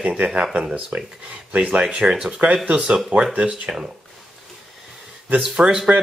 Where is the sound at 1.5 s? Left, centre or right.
Right.